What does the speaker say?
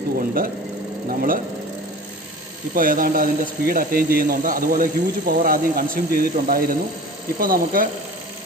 കൊണ്ട് നമ്മൾ ഇപ്പോൾ ഏതാണ്ട് അതിന്റെ സ്പീഡ് അറ്റൈൻ ചെയ്യുന്നുണ്ട്. അതുപോലെ ഹ്യൂജ് പവർ ആദ്യം കൺസ്യൂം ചെയ്തിട്ടുണ്ടായിരുന്നു. ഇപ്പോൾ നമുക്ക്